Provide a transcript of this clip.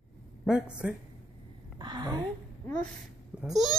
Max, say I love.